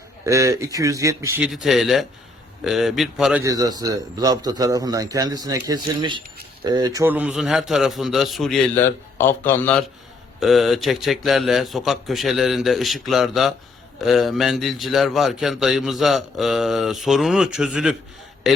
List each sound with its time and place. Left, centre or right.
0.3 s a man's voice: centre
1.6 s a man's voice: centre
3.4 s a man's voice: centre